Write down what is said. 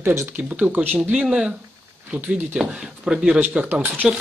Опять же таки, бутылка очень длинная. Тут видите, в пробирочках там все четко.